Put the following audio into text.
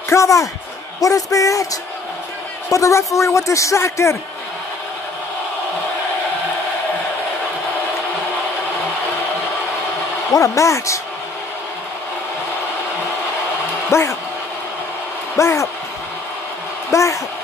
Cover! Will this be it? But the referee was distracted. What a match. Bam! Bam! Bam!